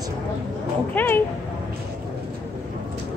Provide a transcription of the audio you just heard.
Okay.